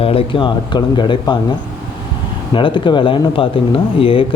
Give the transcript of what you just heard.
வேலைக்கும் ஆட்களும் கிடைப்பாங்க. நிலத்துக்கு விலைன்னு பார்த்தீங்கன்னா ஏக்கர்.